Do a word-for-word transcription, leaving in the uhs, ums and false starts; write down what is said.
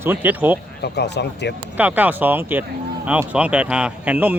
ศูนย์เจ็ดหก เก้าเก้าสองเจ็ด เก้าเก้าสองเจ็ดเอาสองแปดห้าแห่นนม